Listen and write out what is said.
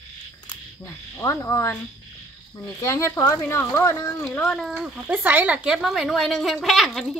น่ะ อ่อนๆ มื้อนี้แกงเห็ดเผาะพี่น้อง โลนึง นี่โลนึง เอาไปใส่ละ เก็บมาแม่หน่วยหนึ่งแพงๆ อันนี้